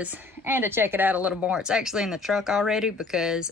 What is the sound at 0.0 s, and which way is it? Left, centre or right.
A woman's voice, centre.